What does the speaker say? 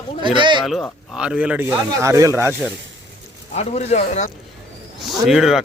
ఈ రకాలు 6,000 అడిగారు, 6,000 రాశారు. సీడ్.